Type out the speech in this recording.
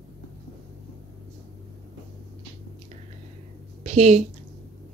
P.